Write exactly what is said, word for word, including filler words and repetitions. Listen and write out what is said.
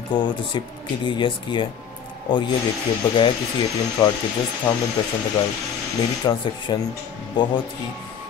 को रिसिप्ट के लिए यस किया है और ये देखिए, बगैर किसी A T M card के just thumb impression लगाए मेरी ट्रांजैक्शन बहुत ही।